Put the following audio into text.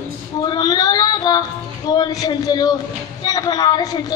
పూర్వంలో లాగా గోను సంచులు, జనపనార సంచులు.